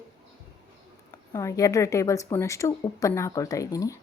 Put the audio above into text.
2 table ಸ್ಪೂನಷ್ಟು ಉಪ್ಪನ್ನು ಹಾಕ್ಕೊಳ್ತಾ ಇದ್ದೀನಿ.